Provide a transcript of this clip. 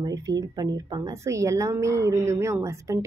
மாதிரி ஃபீல் பண்ணியிருப்பாங்க. ஸோ எல்லாமே இருந்துமே அவங்க ஹஸ்பண்ட்.